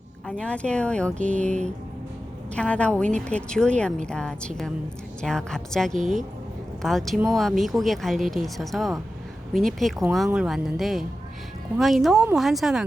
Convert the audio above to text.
안녕하세요. 여기 캐나다 위니펙 줄리아입니다. 지금 제가 갑자기 발티모아 미국에 갈 일이 있어서 위니펙 공항을 왔는데 공항이 너무 한산한.